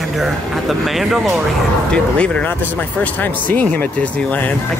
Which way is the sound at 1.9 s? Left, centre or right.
Centre.